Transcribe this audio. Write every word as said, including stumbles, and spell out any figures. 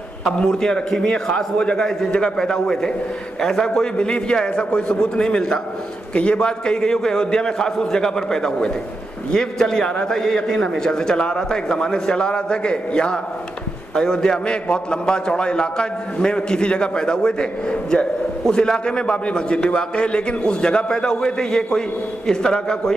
अब मूर्तियां रखी हुई हैं, ख़ास वो जगह है जिस जगह पैदा हुए थे। ऐसा कोई बिलीफ या ऐसा कोई सबूत नहीं मिलता कि ये बात कही गई हो कि अयोध्या में ख़ास उस जगह पर पैदा हुए थे। ये चल ही आ रहा था, ये यकीन हमेशा से चला आ रहा था, एक ज़माने से चला आ रहा था कि यहाँ अयोध्या में एक बहुत लंबा चौड़ा इलाका में किसी जगह पैदा हुए थे, उस इलाके में बाबरी मस्जिद भी वाक़ है, लेकिन उस जगह पैदा हुए थे ये कोई इस तरह का कोई।